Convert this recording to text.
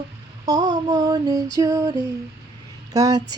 অমন জোরে। কাছে।